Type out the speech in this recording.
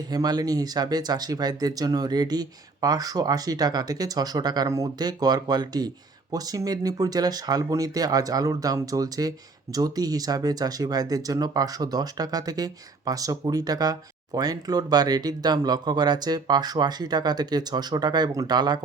হেমালিনী হিসাবে চাষি ভাইদের জন্য রেডি 580 টাকা থেকে 600 টাকার মধ্যে গড় কোয়ালিটি। পশ্চিম মেদিনীপুর জেলার শালবনীতে আজ আলুর দাম চলছে জ্যোতি হিসাবে চাষি ভাইদের জন্য 510 টাকা থেকে 520 টাকা। পয়েন্ট লোড বা রেডির দাম লক্ষ্য করা যাচ্ছে 580 টাকা থেকে 600 টাকা এবং ডালা।